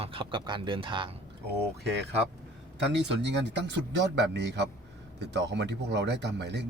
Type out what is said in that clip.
ครับกับการเดินทาง โอเคครับ ท่านที่สนใจงานติดตั้งสุดยอดแบบนี้ครับ ติดต่อเข้ามาที่พวกเราได้ตามหมายเลข